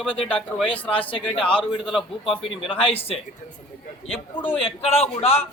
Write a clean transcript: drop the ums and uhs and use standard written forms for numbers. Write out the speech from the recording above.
ముఖ్యమంత్రి doctor YS Rajasekhara Reddy 6 విడతల భూ పంపిణీ మినహాయిస్తే ఎప్పుడు ఎక్కడా కూడా.